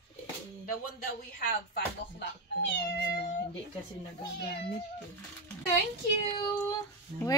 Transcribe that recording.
The one that we have, 5 o'clock. Marami na. Hindi kasi nagagamit eh. Thank you.